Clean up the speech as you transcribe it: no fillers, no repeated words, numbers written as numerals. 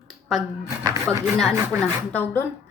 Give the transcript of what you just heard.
Pag inaano ko na, ang tawag doon?